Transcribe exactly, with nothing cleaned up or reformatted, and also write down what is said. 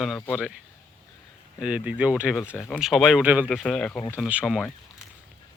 পরে এই দিক দিয়ে উঠে ফেলছে, এখন সবাই উঠে ফেলতেছে, এখন উঠানোর সময়।